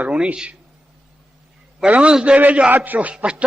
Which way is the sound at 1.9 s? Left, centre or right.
Centre.